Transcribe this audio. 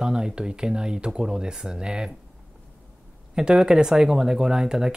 たないといけないところですね。というわけで最後までご覧いただき